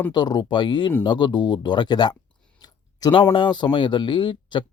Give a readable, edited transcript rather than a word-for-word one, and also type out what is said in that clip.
ರೂಪಾಯಿ ನಗದು ದೊರಕಿದೆ. ಚುನಾವಣಾ ಸಮಯದಲ್ಲಿ ಚೆಕ್.